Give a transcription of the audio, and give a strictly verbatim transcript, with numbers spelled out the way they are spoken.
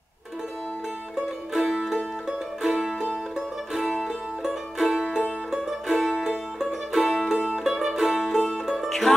(no speech)